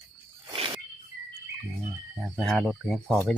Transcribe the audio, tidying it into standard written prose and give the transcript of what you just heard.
ย่างไปหารถก็ยังพอไป